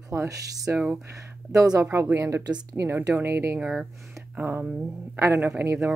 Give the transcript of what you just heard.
plush, so those I'll probably end up just, you know, donating, or I don't know if any of them are